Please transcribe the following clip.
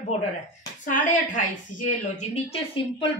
Border है, 28.5। ये लो जी, नीचे सिंपल।